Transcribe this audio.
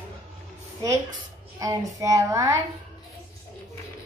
6 and 7.